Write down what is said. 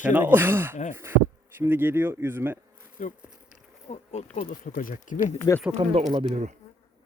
Fena. Evet. Şimdi geliyor yüzüme. O da sokacak gibi ve sokan da olabilir o.